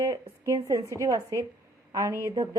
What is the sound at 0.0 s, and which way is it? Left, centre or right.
A woman's voice, right.